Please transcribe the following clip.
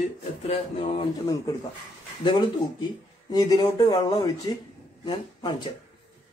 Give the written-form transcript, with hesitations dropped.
എത്ര നീളം കാണിച്ചാൽ നിങ്ങൾക്ക് എടുക്കാം. ഇതേപോലെ തൂക്കി ഇനി ഇതിലോട്ട് വെള്ളം ഒഴിച്ച് ഞാൻ കാണിച്ചു തരാം.